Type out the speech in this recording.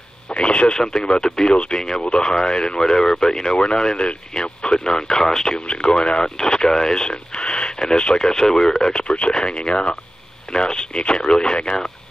And he says something about the Beatles being able to hide and whatever, but, you know, we're not into, you know, putting on costumes and going out in disguise. And it's like I said, we were experts at hanging out. Now you can't really hang out.